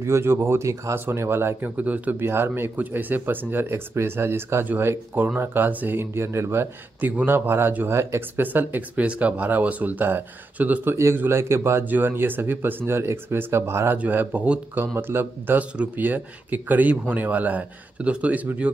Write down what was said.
Video जो बहुत ही खास होने वाला है, क्योंकि दोस्तों बिहार में कुछ ऐसे पैसेंजर एक्सप्रेस है जिसका जो है कोरोना काल से ही इंडियन रेलवे तिगुना भाड़ा जो है स्पेशल एक्सप्रेस का भाड़ा वसूलता है। तो दोस्तों 1 जुलाई के बाद जो है ये सभी पैसेंजर एक्सप्रेस का भाड़ा जो है बहुत कम, मतलब 10 रुपये के करीब होने वाला है। तो दोस्तों इस वीडियो।